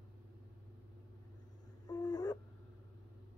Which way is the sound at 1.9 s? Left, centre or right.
Centre.